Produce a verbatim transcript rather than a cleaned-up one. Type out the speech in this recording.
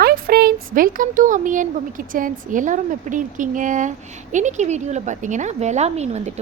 Hi friends, welcome to Ammi and Bommi Kitchens. எல்லாரும் எப்படி இருக்கீங்க? இன்றைக்கி வீடியோவில் பார்த்தீங்கன்னா வெலா மீன் வந்துட்டு.